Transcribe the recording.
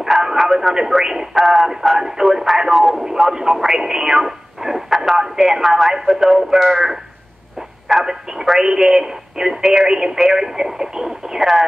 I was on the brink of a suicidal emotional breakdown. I thought that my life was over. I was degraded. It was very embarrassing to me.